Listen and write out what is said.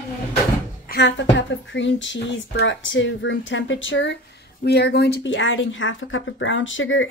Half a cup of cream cheese brought to room temperature. We are going to be adding half a cup of brown sugar.